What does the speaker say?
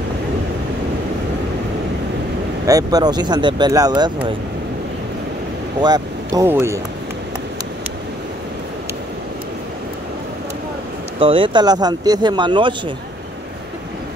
Pero sí se han desvelado eso, Juepuya. Todita la santísima noche.